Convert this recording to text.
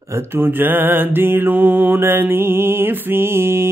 أتجادلونني في